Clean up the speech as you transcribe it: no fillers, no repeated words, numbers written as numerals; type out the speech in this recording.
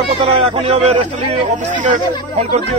কোথায় এখন হবে রেস্টালি অফিস থেকে ফোন করছি।